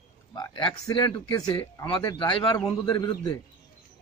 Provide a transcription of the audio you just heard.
বা অ্যাক্সিডেন্ট কেসে আমাদের ড্রাইভার বন্ধুদের বিরুদ্ধে।